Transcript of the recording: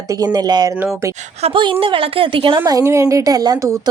കത്തിക്കുന്നില്ലായിരുന്നു. അപ്പോൾ ഇന്ന് വിളക്ക് കത്തിക്കണം, അതിന് വേണ്ടിയിട്ട് എല്ലാം തൂത്ത്.